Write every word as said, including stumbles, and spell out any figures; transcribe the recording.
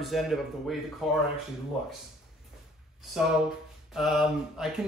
Representative of the way the car actually looks. So um, I can.